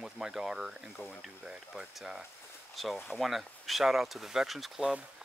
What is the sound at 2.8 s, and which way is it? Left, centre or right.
Speech, centre.